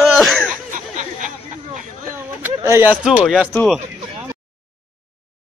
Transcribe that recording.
Ya estuvo, ya estuvo.